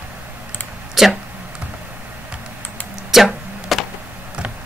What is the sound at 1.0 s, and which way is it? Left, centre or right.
Speech, centre.